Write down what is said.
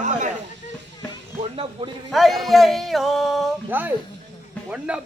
பொண்ணை பிடிக்கிறீங்க. ஐயோ. டேய், பொண்ணை.